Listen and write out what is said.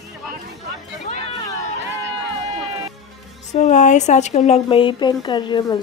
So guys, आज का vlog मैं यहीं पे एंड कर रही हूँ।